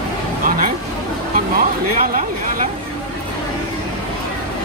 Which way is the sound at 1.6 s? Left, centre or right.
Right.